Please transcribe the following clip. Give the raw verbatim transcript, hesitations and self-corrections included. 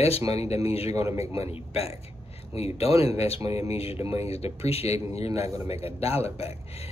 Invest money, that means you're gonna make money back. When you don't invest money, it means the money is depreciating and you're not gonna make a dollar back.